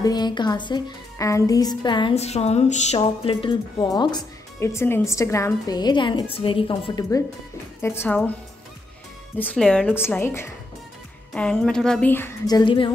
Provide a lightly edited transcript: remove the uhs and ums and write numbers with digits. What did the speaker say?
नहीं है कहाँ से। And these pants from Shop Little Box, it's an Instagram page and it's very comfortable. That's how this flare looks like. And मैं थोड़ा अभी जल्दी में हूँ।